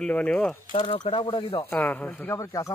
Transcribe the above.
ಇಲ್ವಾ ನೀವು? ಸರ್, ನಾವು ಕಡಾಬಿಡೋಗಿದ್ದು. ಹಾಂ ಹಾಂ. ಸಿಕ್ಕಾಪಟ್ಟೆ ಕೆಲಸ.